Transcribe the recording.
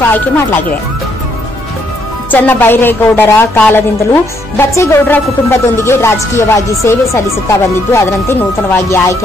ಆಯ್ಕೆ ಮಾಡಲಾಗಿದೆ. ಚನ್ನಬೈರೇಗೌಡರ ಕಾಲದಿಂದಲೂ ಬಚ್ಚೇಗೌಡರ ಕುಟುಂಬದೊಂದಿಗೆ ರಾಜಕೀಯವಾಗಿ ಸೇವೆ ಸಲ್ಲಿಸುತ್ತಾ ಬಂದಿದ್ದು, ಅದರಂತೆ ನೂತನವಾಗಿ ಆಯ್ಕೆ.